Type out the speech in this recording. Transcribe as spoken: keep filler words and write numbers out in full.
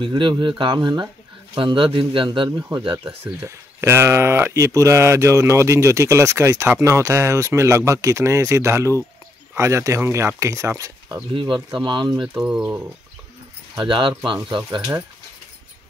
बिगड़े हुए काम है ना, पंद्रह दिन के अंदर में हो जाता है सृजन। ये पूरा जो नौ दिन ज्योति कलश का स्थापना होता है उसमें लगभग कितने श्रद्धालु आ जाते होंगे आपके हिसाब से? अभी वर्तमान में तो हजार पाँच सौ का है।